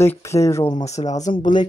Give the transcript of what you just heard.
Black Player olması lazım. Black.